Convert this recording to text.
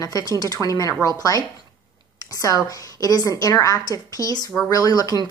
A 15 to 20 minute role play. So it is an interactive piece. We're really looking